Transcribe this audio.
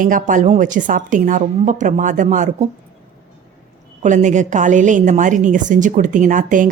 தேங்காய் பாலும் வச்சு சாப்பிட்டிங்கன்னா ரொம்ப பிரமாதமாக இருக்கும். குழந்தைங்க காலையில் இந்த மாதிரி நீங்கள் செஞ்சு கொடுத்தீங்கன்னா தேங்காய்.